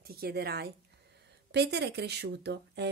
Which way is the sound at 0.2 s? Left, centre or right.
Right.